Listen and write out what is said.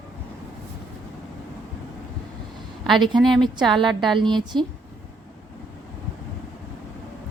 আর এখানে আমি চাল আর ডাল নিয়েছি।